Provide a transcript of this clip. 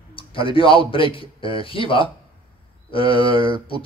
Kad je bio outbreak HIV-a,